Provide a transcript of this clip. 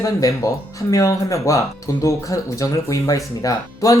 멤버 한 명 한 명과 돈독한 우정을 보인 바 있습니다. 또한